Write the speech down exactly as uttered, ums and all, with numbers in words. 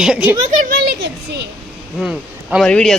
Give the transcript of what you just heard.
ઈ મકાન માલિક જ છે. હમ અમારે વિડીયો.